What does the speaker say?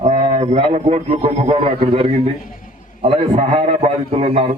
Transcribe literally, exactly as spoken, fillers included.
వేల కోట్లు కుంభకోణం అక్కడ జరిగింది. అలాగే సహారా బాధితులు ఉన్నారు.